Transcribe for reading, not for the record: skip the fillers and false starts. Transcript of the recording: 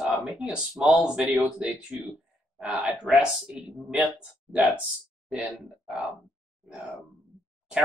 Making a small video today to address a myth that's been